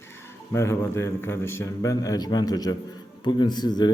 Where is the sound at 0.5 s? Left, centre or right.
Centre.